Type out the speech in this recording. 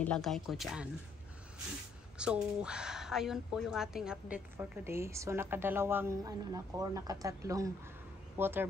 Nilagay ko dyan. So, ayun po yung ating update for today. So, nakadalawang, ano na ko, or nakatatlong water.